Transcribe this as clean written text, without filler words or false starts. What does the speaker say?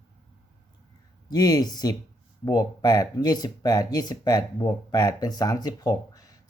20บวก8 28 28บวก8เป็น36